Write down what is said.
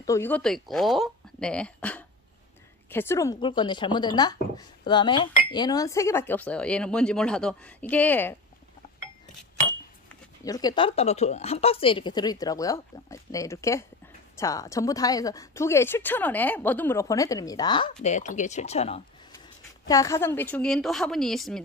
또 이것도 있고, 네. 개수로 묶을 건데 잘못했나? 그 다음에 얘는 3개밖에 없어요. 얘는 뭔지 몰라도 이게 이렇게 따로따로 한 박스에 이렇게 들어있더라고요. 네, 이렇게. 자, 전부 다 해서 2개에 7,000원에 머듬으로 보내드립니다. 네, 2개에 7,000원. 자, 가성비 죽인 또 화분이 있습니다.